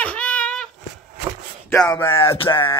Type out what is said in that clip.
Dumbass.